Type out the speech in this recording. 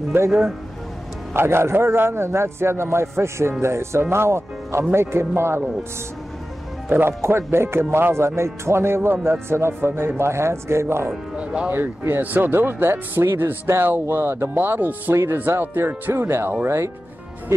Bigger. I got hurt on it, and that's the end of my fishing day. So now I'm making models. But I've quit making models. I made 20 of them. That's enough for me. My hands gave out. Yeah, so that fleet is now, the model fleet is out there too now, right?